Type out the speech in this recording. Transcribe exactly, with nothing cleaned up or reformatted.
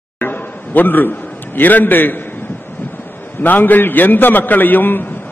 ஒன்று. இரண்டு, நாங்கள் எந்த மக்களையும்